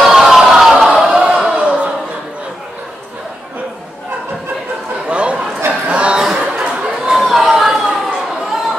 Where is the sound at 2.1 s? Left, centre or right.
Right.